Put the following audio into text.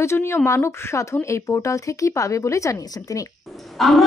প্রয়োজনীয় মানব সাধন এই পোর্টাল থেকেই পাবে বলে জানিয়েছেন তিনি। আমরা।